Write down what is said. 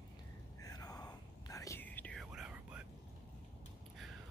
And not a huge deer or whatever, but.